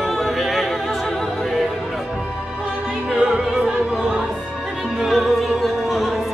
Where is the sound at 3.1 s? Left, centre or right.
Centre.